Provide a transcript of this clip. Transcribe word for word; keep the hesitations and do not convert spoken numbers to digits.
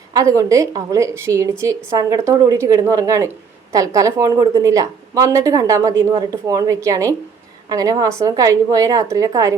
അതുകൊണ്ട് അവള് ക്ഷീണിച്ച് സങ്കടത്തോട് കൂടിയിട്ട് കിടന്നുറങ്ങാണ്. തൽക്കാലം ഫോൺ കൊടുക്കുന്നില്ല, വന്നിട്ട് കണ്ടാൽ മതി എന്ന് പറഞ്ഞിട്ട് ഫോൺ വെക്കുകയാണേ. അങ്ങനെ വാസവൻ കഴിഞ്ഞു പോയ രാത്രിയിലെ കാര്യം.